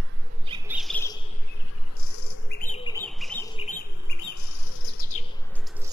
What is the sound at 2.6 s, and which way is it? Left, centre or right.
Bird, left.